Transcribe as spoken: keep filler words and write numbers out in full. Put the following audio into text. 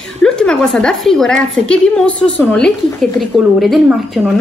L'ultima cosa da frigo, ragazze, che vi mostro sono le chicche tricolore del marchio Nonna.